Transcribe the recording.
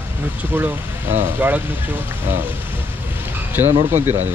ನುಚ್ಚುಗಳು, ಜೋಳದ ನುಚ್ಚು. ಹಾಂ, ಚೆನ್ನಾಗಿ ನೋಡ್ಕೊತೀರಾ ನೀವು?